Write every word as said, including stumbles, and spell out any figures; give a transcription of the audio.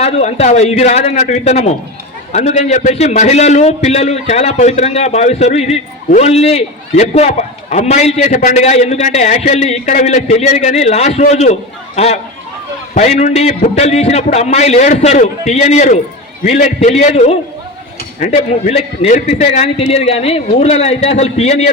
రాదు, అంత ఇది రాదన్నట్టు విత్తనము. అందుకని చెప్పేసి మహిళలు, పిల్లలు చాలా పవిత్రంగా భావిస్తారు. ఇది ఓన్లీ ఎక్కువ ప- అమ్మాయిలు చేసే పండుగ. ఎందుకంటే యాక్చువల్లీ ఇక్కడ వీళ్ళకి తెలియదు కానీ లాస్ట్ రోజు ఆ పైనుండి బుట్టలు తీసినప్పుడు అమ్మాయిలు ఏడుస్తారు, తీయనియరు. వీళ్ళకి తెలియదు, అంటే ము- వీళ్ళకి నేర్పిస్తే కానీ తెలియదు. కానీ ఊర్లలో అయితే అసలు తీయనియరు.